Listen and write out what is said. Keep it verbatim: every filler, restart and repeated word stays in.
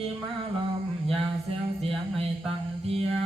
มาล้อมอย่าแซวเสียงให้ตั้งเทีย